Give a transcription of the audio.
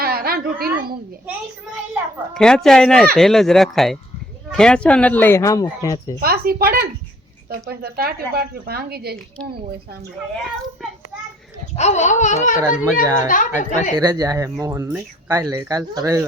રાંઢું ઢીલું મૂકી દે. ખેંચાય નહીં, ઢીલ જ રખાય. ખેંચો ને એટલે ઈ હામું ખેંચે. પાછી પડે ને તો પછી તો ટાટી બાટી ભાંગી જાય, શું હોય સામે. આવો આવો આવો. છોકરાને મજા આવે. આજ પછી રજા હે મોહન ને, કાલે, કાલ તો રવિવાર.